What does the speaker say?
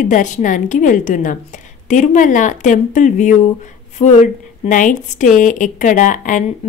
దర్శనానికి వెళ్తున్నాం. Tirumala temple view, food, night stay ఎక్కడ అండ్.